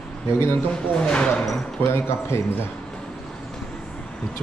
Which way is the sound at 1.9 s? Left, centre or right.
Left.